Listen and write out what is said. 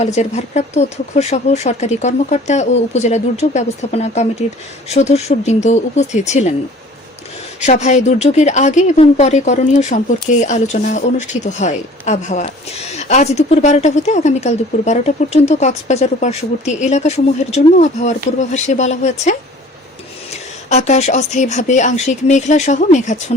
কলেজের ভারপ্রাপ্ত অধ্যক্ষ সহ সরকারি কর্মকর্তা ও উপজেলা দুর্যোগ ব্যবস্থাপনা কমিটির সদস্যবৃন্দ উপস্থিত ছিলেন। সভায় দুর্যোগের আগে এবং পরে করণীয় সম্পর্কে আলোচনা অনুষ্ঠিত হয়। আবহাওয়া। আজ দুপুর 12টা হতে আগামীকাল দুপুর 12টা পর্যন্ত কক্সবাজার ও পার্শ্ববর্তী এলাকাসমূহের জন্য আবহাওয়ার পূর্বাভাসে বলা হয়েছে, আকাশ অস্থায়ীভাবে আংশিক মেঘলা সহ মেঘাচ্ছন্ন।